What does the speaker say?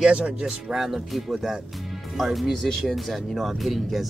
You guys aren't just random people that are musicians and, you know, I'm hitting you guys.